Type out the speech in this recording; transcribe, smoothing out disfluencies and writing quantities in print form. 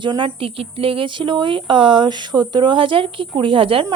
জনার ticket লেগেছিলো ওই 17,000 কি 20,000।